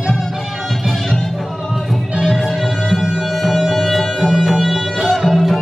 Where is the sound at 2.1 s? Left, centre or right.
Centre.